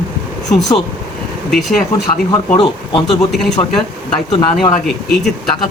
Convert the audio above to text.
শুনছো, দেশে এখন স্বাধীন হওয়ার পরও অন্তর্বর্তীকালীন সরকার দায়িত্ব না নেওয়ার আগে এই যে ডাকাত।